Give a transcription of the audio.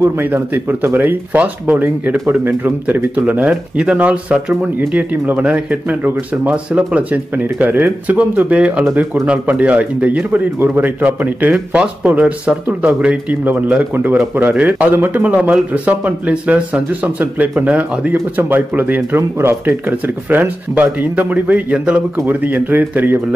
மைதானத்தை பொறுத்தவரை fast bowling எடுப்படும் என்றும் தெரிவித்துள்ளனர். இதனால் சற்று முன் இந்திய டீம் லெவனை ஹெட்மேன் ரோஹித் சர்மா சில பல சேஞ்ச் பண்ணியிருக்காரு. சிவம் துபே அல்லது குருணால் பாண்டியா இந்த இருவரில் ஒருவரை டிராப் பண்ணிட்டு ஃபாஸ்ட் பவுலர் சர்துல் தாகூரை டீம் லெவன்ல கொண்டு வர போறாரு. அது மட்டுமல்லாமல் ரிஷப் பண்ட் பிளேஸ்ல சஞ்சு சாம்சன் பிளே பண்ண அதிகபட்சம் வாய்ப்புள்ளது என்றும் ஒரு அப்டேட் கிடைச்சிருக்கு ஃப்ரெண்ட்ஸ். பட் இந்த முடிவு எந்த அளவுக்கு உறுதி என்று தெரியவில்லை.